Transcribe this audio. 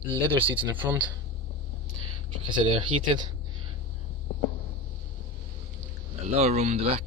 Leather seats in the front, like I said, they're heated. A lot of room in the back.